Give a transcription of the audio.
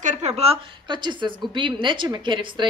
Skrb je bila, kaj če se izgubim, ne če me kateri.